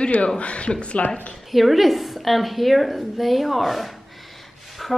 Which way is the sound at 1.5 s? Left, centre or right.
Centre.